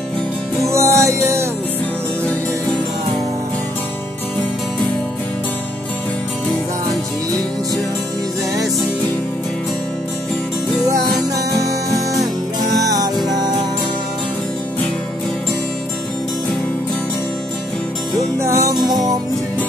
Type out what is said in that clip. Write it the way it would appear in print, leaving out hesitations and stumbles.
Lua yeng fu yeng la. Ni dan jin shim mi ze si. Lua nang ga la. Lum nam hom ji.